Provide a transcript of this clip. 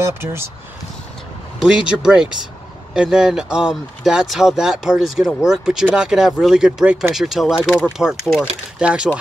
Adapters, bleed your brakes, and then that's how that part is going to work. But you're not going to have really good brake pressure till I go over part 4, the actual.